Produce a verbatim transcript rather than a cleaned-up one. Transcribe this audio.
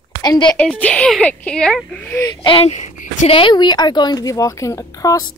And it is Derek here. And today we are going to be walking across.